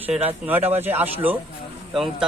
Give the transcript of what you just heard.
সে রাত 9টা বাজে আসলো এবং।